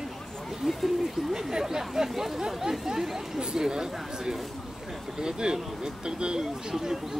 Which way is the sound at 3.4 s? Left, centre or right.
Right.